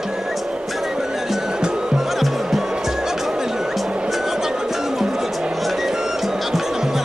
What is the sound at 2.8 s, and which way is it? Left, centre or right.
Music, centre.